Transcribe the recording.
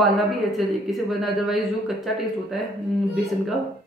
उबालना भी अच्छे तरीके से, वरना अदरवाइज जो कच्चा टेस्ट होता है बेसन का।